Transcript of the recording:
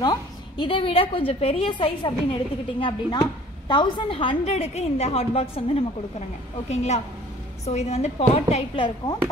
இதை விட கொஞ்சம் பெரிய சைஸ் அப்படின்னு எடுத்துக்கிட்டிங்க அப்படின்னா 1100க்கு இந்த ஹாட் பாக்ஸ் வந்து நம்ம கொடுக்குறோங்க. ஓகேங்களா? ஸோ இது வந்து பாட் டைப்பில் இருக்கும்.